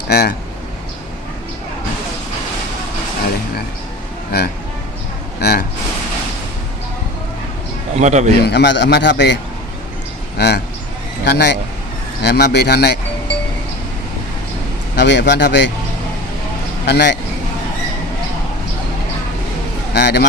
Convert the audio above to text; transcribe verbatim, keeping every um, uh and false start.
အဲအဲ့လေအဲအဲ အမတ်တပေ။ အမအမထပေးအဲထားနိုင်အမပေးထားနိုင်ထားပေးအပန်းထားပေးထားနိုင်အဲဒီမှာ။